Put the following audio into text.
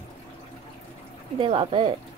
They love it.